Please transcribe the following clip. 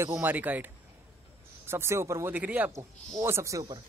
देखो हमारी काइट सबसे ऊपर वो दिख रही है आपको, वो सबसे ऊपर।